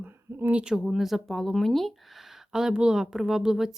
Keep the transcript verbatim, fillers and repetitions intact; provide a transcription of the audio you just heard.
Нічого не запало мені, але була приваблива.